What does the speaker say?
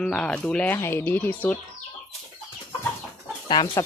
ดูแลให้ดีที่สุด ตามส